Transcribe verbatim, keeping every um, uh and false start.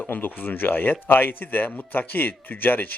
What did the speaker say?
on dokuzuncu ayet. Ayeti de muttaki tüccar için.